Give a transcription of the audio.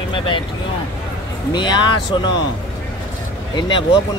में बैठी हूँ। मियाँ सुनो, इन्हें वो।